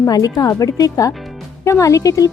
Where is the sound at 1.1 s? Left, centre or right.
Centre.